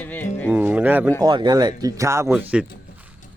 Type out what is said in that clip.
มันน่า มันอ้อนงั้นแหละ ชิงช้าหมดสิทธิ์